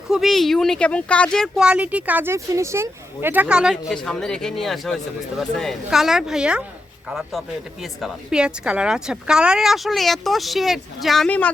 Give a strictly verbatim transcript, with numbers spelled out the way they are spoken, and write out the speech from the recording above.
খুবই ইউনিক এবং কাজের কোয়ালিটি, কাজের ফিনিশিং। এটা কালার কে সামনে রেখে নিয়ে আসা হয়েছে, বুঝতে পারছেন? কালার ভাইয়া? কালার তো আপনি এটা পিএস কালার। পেঁয়াজ কালার। আচ্ছা, কালারে আসলে এত শেড যে আমি।